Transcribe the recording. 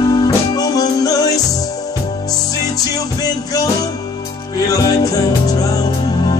Oh, my noise, since you've been gone, feel like I'm drowning.